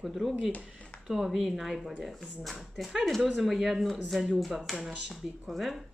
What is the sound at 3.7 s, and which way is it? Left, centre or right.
A woman's voice, centre.